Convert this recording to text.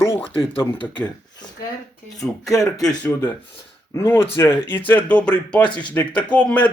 Фрукти там таке. Цукерки. Цукерки сюди. Ну, це, і це добрий пасічник. Такого меду.